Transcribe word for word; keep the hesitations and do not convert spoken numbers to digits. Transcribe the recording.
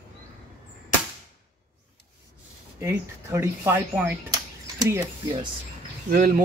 eight thirty-five point three F P S. We will move.